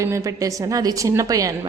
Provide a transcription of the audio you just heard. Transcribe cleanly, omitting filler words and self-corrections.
మీద పెట్టేసాను. అది చిన్న పొయ్యి అనమాట.